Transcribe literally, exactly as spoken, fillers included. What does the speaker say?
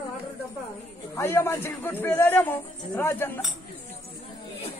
అయ్యో మంచిగా గుర్తుపోయేదాడేమో రాజన్న.